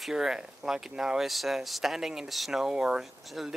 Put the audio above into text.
If you're like it now is standing in the snow or a